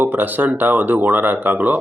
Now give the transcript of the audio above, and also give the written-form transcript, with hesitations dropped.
ப்ரெசண்ட்டாக வந்து ஓனராக இருக்காங்களோ.